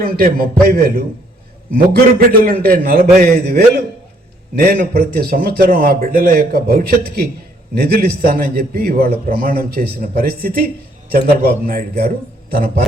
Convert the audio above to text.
ఉంటే 30,000, ముగ్గురు బిడ్డలుంటే 45,000 నేను ప్రతి సంవత్సరం ఆ బిడ్డల యొక్క భవిష్యత్తుకి నిధులు ఇస్తానని చెప్పి ఇవాళ ప్రమాణం చేసిన పరిస్థితి చంద్రబాబు నాయుడు గారు తన.